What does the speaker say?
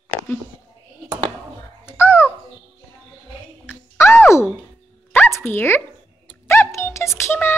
Oh! Oh! That's weird. That thing just came out.